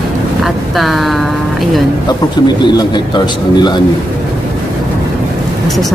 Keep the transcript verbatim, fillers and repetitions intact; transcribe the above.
At uh, ayun. Approximately ilang hectares ang nilaan niyo? Nasa.